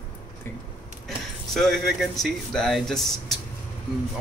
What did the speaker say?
Thing. So if you can see, I just